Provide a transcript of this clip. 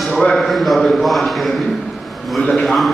الزواج الا برضاها الكامل. يقول لك يا عم.